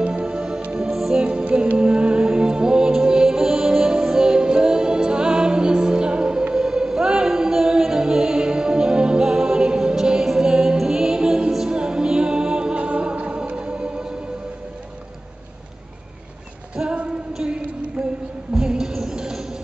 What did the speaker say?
It's a good night for dreaming, it's a good time to start. Find the rhythm in your body, chase the demons from your heart. Come dream with me.